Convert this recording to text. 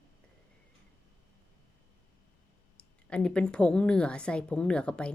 อันนี้เป็นผงเนื้อใส่ผงเนื้อเข้าไป